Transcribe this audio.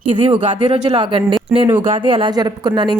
ఇది ఉగాది రోజు లాగండి. నేను ఉగాది ఎలా జరుపుకున్నాను.